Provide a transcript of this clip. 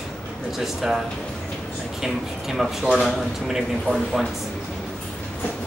It just I came up short on too many of the important points.